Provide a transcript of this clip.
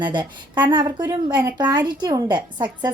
കാരണം അവർക്കൊരു ക്ലാരിറ്റി ഉണ്ട് സക്സസ്.